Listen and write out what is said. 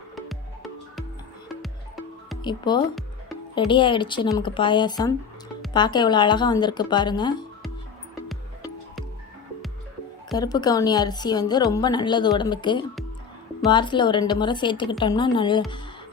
இப்போது ரெடி ஆயிடுச்சு நமக்கு பாயாசம். பார்க்க எவ்வளோ அழகாக வந்திருக்கு பாருங்கள். கருப்பு கவுனி அரிசி வந்து ரொம்ப நல்லது உடம்புக்கு. வாரத்தில் ஒரு 2 முறை சேர்த்துக்கிட்டோம்னா நல்ல.